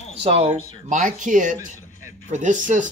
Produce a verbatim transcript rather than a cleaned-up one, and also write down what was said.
So my kit for this system.